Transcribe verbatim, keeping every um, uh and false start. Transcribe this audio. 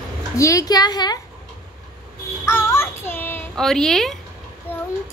ये क्या है? और ये?